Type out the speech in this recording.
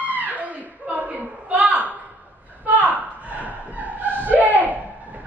Holy fucking fuck! Fuck! Shit!